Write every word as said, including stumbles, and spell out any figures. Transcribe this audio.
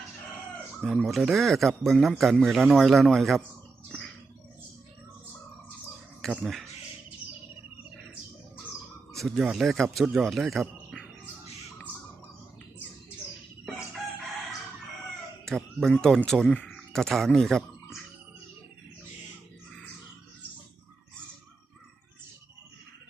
แม่นหมดเลยเด้อครับเบิ่งน้ำกันมือละน้อยละน้อยครับ ครับเนี่ย สุดยอดเลยครับ สุดยอดเลยครับ ครับเบิ่งต้นสนกระถางนี่ครับ